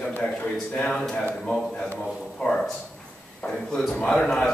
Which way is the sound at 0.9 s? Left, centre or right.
Centre.